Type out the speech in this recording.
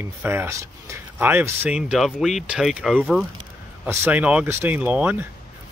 Fast. I have seen doveweed take over a St. Augustine lawn.